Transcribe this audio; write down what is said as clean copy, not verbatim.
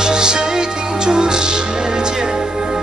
是谁停住时间？